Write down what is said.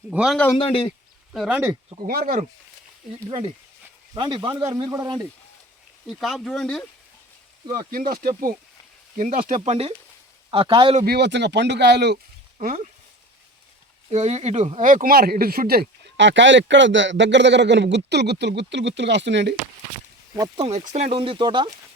ఘోరంగా ఉందండి. రండి కుమార్ గారు, ఇటు రండి, రండి భాను గారు మీరు కూడా రండి. ఈ కాపు చూడండి, ఇగో కింద స్టెప్ అండి. ఆ కాయలు బీభత్సంగా పండు కాయలు. ఇటు ఏ కుమార్ ఇటు షూట్ చేయి. ఆ కాయలు ఎక్కడ దగ్గర దగ్గర గుత్తులు గుత్తులు గుత్తులు గుత్తులు కాస్తున్నాయండి. మొత్తం ఎక్సలెంట్ ఉంది తోట.